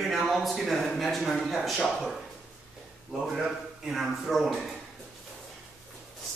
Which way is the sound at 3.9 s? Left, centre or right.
Centre.